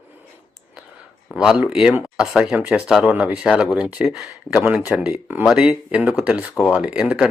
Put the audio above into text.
వాళ్ళు ఏం అసహ్యం చేస్తారు అన్న విషయాల గురించి గమనించండి. మరి ఎందుకు తెలుసుకోవాలి? ఎందుకంటే.